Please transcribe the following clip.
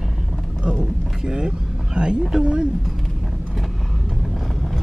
Okay, how you doing?